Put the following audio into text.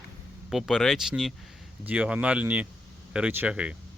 поперечні діагональні рычаги.